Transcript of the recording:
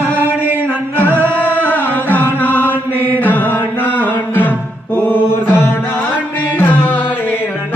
நானே நன்னா தானே நானா ஓ தானே நானே.